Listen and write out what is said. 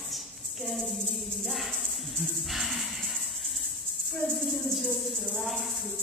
Brazil, just relax.